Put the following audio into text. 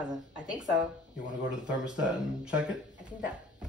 I think so. You want to go to the thermostat and check it? I think that.